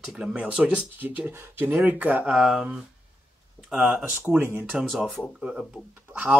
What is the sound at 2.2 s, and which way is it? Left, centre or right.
Speech, centre.